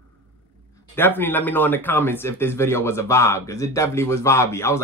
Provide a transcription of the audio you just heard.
Definitely let me know in the comments if this video was a vibe, because it definitely was vibey. I was